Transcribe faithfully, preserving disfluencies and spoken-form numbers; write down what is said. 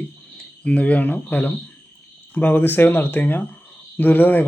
എന്നിവയാണ് ഫലം. ഭഗവതി സേവ നടത്തി കഴിഞ്ഞാൽ ദുരിത.